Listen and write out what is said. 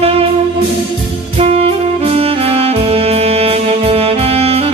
(no speech)